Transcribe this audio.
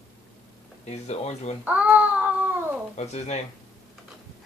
He's the orange one. Oh! What's his name?